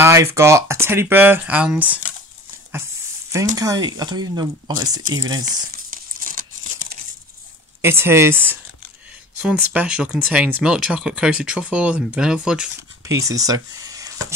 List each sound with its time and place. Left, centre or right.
0.0 s speech: centre
3.5 s speech: centre
5.4 s crumpling: right
7.8 s speech: centre